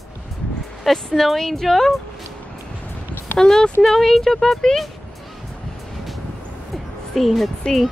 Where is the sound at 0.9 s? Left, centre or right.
Centre.